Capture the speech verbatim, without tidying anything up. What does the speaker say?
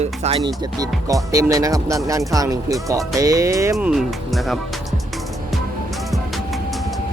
ทรายนี่จะติดเกาะเต็มเลยนะครับ ด้านด้านข้างนี่คือเกาะเต็มนะครับ